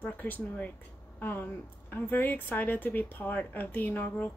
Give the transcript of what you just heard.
Rutgers Newark. I'm very excited to be part of the inaugural